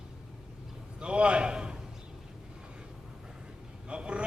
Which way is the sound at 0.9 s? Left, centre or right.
Right.